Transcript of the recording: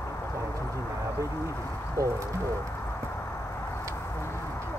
哦，冲进来啊，哦哦。